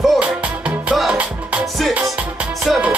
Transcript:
4, 5, 6, 7.